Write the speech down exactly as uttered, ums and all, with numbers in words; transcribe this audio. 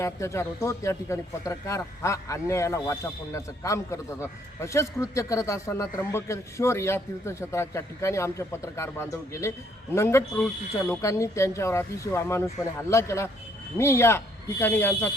अत्याचार होतो त्या ठिकाणी पत्रकार हा अन्यायाला वाचा फोडण्याचं काम करत होता. असेच कृत्य करत असताना त्र्यंबकेश्वर या तीर्थक्षेत्राच्या ठिकाणी आमचे पत्रकार बांधव गेले. नंगट प्रवृत्तीच्या लोकांनी त्यांच्यावर अतिशय अमानुषपणे हल्ला केला. मी या ठिकाणी यांचा.